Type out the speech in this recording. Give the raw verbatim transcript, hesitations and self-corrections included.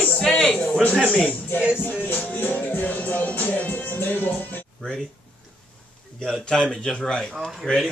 Say. What does that mean? Kisses. Ready? You gotta time it just right. Oh, here Ready?